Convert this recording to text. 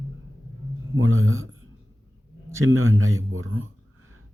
மிளகா, சின்ன வெங்காயம் போடுறோம்.